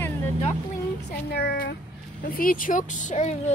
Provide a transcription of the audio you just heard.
And the ducklings, and there are a few chooks over.